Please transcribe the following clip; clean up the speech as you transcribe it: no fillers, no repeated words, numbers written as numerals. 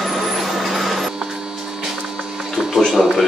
Тут точно надо.